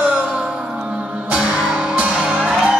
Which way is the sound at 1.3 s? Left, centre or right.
Right.